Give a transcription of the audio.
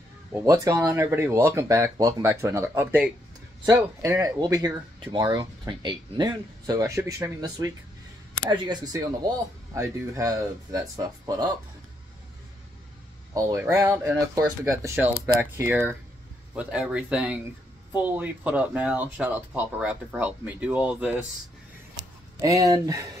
Well, what's going on, everybody? Welcome back. Welcome back to another update. So, internet will be here tomorrow between 8 and noon. So I should be streaming this week. As you guys can see on the wall, I do have that stuff put up all the way around. And of course, we got the shelves back here with everything fully put up now. Shout out to Papa Raptor for helping me do all this. And